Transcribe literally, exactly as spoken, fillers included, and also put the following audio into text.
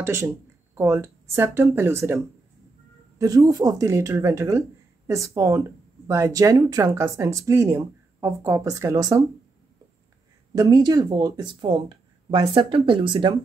Partition called septum pellucidum. The roof of the lateral ventricle is formed by genu truncus and splenium of corpus callosum. The medial wall is formed by septum pellucidum.